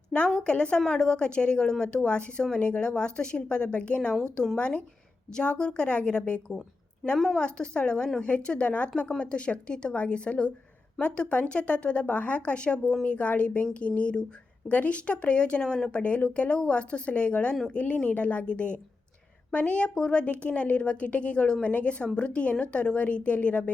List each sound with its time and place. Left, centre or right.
0.1 s a woman's voice: left
16.0 s a woman's voice: left